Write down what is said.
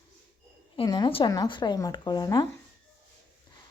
ಇದನ್ನು ಚೆನ್ನಾಗಿ ಫ್ರೈ ಮಾಡ್ಕೊಳ್ಳೋಣ.